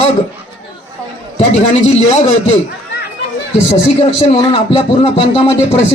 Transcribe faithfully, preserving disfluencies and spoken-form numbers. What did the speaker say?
त्या ठिकाणी जी लीळा घडते, ते ससिक रक्षण म्हणून आपल्या पूर्ण पंथामध्ये प्रसिद्ध.